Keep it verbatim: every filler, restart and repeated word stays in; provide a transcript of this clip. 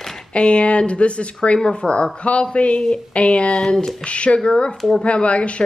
And this is creamer for our coffee and sugar, a four pound bag of sugar.